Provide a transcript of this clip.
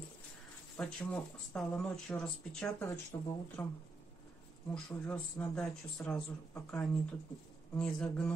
Почему стала ночью распечатывать, чтобы утром муж увез на дачу сразу, пока они тут не загнули.